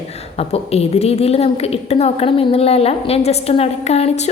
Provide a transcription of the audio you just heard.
അപ്പോൾ ഏത് രീതിയിൽ നമുക്ക് ഇട്ട് നോക്കണം എന്നുള്ളതെല്ലാം ഞാൻ ജസ്റ്റ് ഒന്ന് അവിടെ കാണിച്ചു.